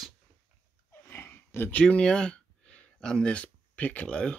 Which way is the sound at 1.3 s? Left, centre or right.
Left.